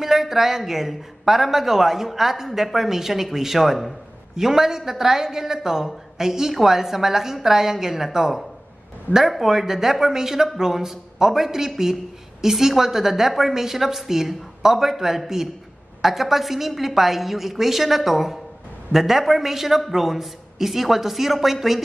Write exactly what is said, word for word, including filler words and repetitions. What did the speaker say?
Similar triangle para magawa yung ating deformation equation. Yung maliit na triangle na to ay equal sa malaking triangle na to. Therefore, the deformation of bronze over three feet is equal to the deformation of steel over twelve feet. At kapag sinimplify yung equation na to, the deformation of bronze is equal to zero point two